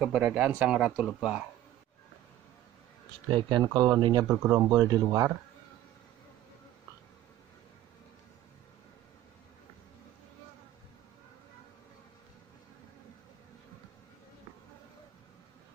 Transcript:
Keberadaan sang ratu lebah. Sebagian koloninya bergerombol di luar.